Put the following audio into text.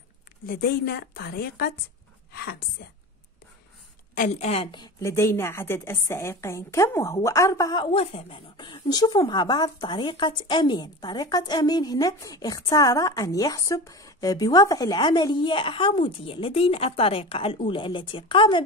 لدينا طريقة حمزة. الآن لدينا عدد السائقين كم؟ وهو 84. نشوفوا مع بعض طريقة أمين. طريقة أمين هنا اختار أن يحسب بوضع العملية عمودية. لدينا الطريقة الأولى التي قام.